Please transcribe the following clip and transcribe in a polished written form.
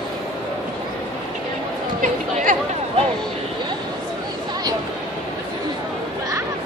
Camel toes, like, oh, yeah, it's really tight. But I have